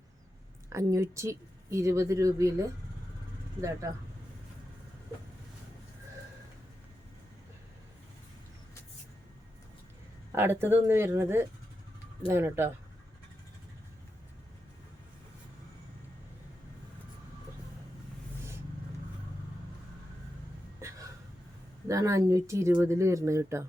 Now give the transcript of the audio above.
520 രൂപയിൽ ഇതാട്ടോ. അടുത്തതൊന്ന് വരുന്നത് ഇതാണ് കേട്ടോ. ഇതാണ് 520-ൽ വരുന്നത് കേട്ടോ.